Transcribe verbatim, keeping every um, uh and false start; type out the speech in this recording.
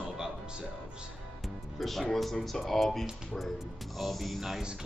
About themselves. Because she wants them to all be friends. All be nice.